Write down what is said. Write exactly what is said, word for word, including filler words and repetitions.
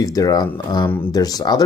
If there are um, there's other